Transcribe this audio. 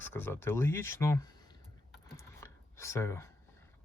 Сказати, логічно. Все.